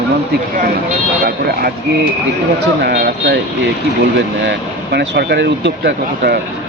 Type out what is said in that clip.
মর্মান্তিক ঘটনা। তারপরে আজকে দেখতে পাচ্ছেন রাস্তায়, কি বলবেন, মানে সরকারের উদ্যোগটা কতটা?